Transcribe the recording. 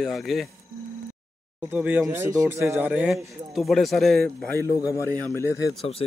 आगे। तो अभी हम सिदौड़ से जा रहे हैं, तो बड़े सारे भाई लोग हमारे यहाँ मिले थे, सबसे।